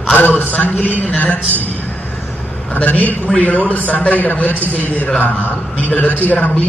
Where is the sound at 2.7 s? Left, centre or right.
Left.